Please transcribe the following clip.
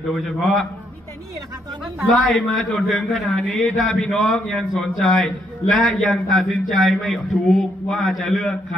โดยเฉพาะ ไล่มาจนถึงขณะนี้ถ้าพี่น้องยังสนใจ และยังตัดสินใจไม่ถูกว่าจะเลือกใคร